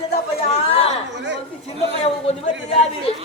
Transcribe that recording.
பையா, வந்து சின்ன பையன், உனக்கு ஒண்ணுமே தெரியாது.